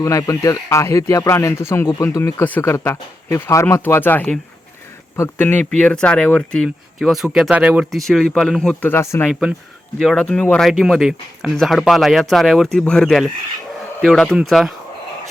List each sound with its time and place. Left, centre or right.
0.0 s speech: left; by 4.4 s centre
5.4 s speech: left
7.0 s speech: centre
7.5 s speech: centre
7.9 s speech: centre
8.8 s speech: left
9.3 s speech: centre
10.0 s speech: centre